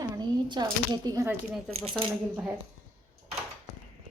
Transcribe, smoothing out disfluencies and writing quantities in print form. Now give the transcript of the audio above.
आणि चावी घेते घराची, नाही तर बसावं लागेल बाहेर.